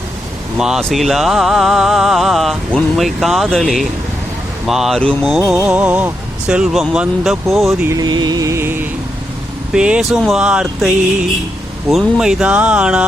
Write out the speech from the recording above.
மாசிலா உண்மை காதலே மாறுமோ செல்வம் வந்த போதிலே. பேசும் வார்த்தை உண்மைதானா?